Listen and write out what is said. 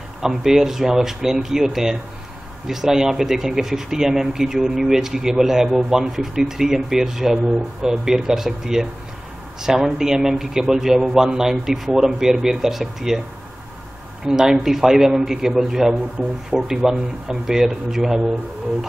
Ampere's जो हैं वो एक्सप्लेन किए होते हैं। जिस तरह यहाँ पे देखें कि 50 mm की जो न्यू एज की केबल है वो 153 एम्पेयर जो है वो बेयर कर सकती है। 70 mm की केबल जो है वो 194 एम्पेयर बेयर कर सकती है। 95 mm की केबल जो है वो 241 एम्पेयर जो है वो उठा।